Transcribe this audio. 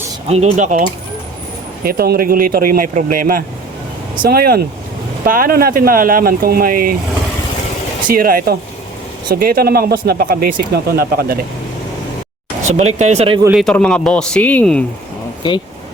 Ang duda ko, itong regulator yung may problema. So ngayon, paano natin malalaman kung may sira ito? So ganito na mga boss, napaka-basic lang to, napakadali. So balik tayo sa regulator mga bossing. Okay.